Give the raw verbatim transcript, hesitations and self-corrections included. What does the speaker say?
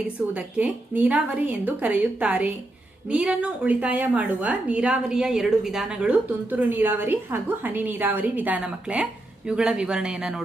ಒದಗಿಸುವುದಕ್ಕೆ ನೀರಾವರಿ ಎಂದು ಕರೆಯುತ್ತಾರೆ. ನೀರನ್ನು ಉಳಿತಾಯ ಮಾಡುವ ನೀರಾವರಿಯ ಎರಡು ವಿಧಾನಗಳು ತುಂತುರು ನೀರಾವರಿ ಹಾಗೂ ಹನಿ ನೀರಾವರಿ ವಿಧಾನ. ಮಕ್ಕಳೇ, ಇವುಗಳ ವಿವರಣೆಯನ್ನು ನೋಡಿ.